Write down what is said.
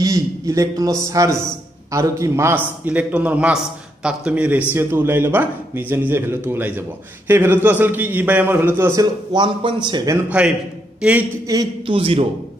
ই ইলেক্ট্ৰনৰ charge আৰু কি মাছ, ইলেক্ট্ৰনৰ মাছ, তাক তুমি ৰেচিঅ'টো ওলাই ল'বা, নিজে নিজে ভেলুটো ওলাই যাব। সেই ভেলুটো আছিল কি? ই বাই এমৰ ভেলুটো আছিল 1.758820।